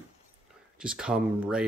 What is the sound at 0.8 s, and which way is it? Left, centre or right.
Speech, centre.